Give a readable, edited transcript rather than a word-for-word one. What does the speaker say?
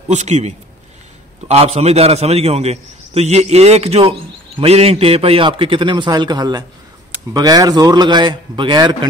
उसकी भी। तो आप समझदार समझ गए होंगे। तो ये एक जो मेजरिंग टेप है ये आपके कितने मसाइल का हल है, बगैर जोर लगाए, बगैर।